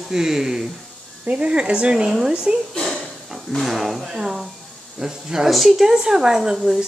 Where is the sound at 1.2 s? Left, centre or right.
Right.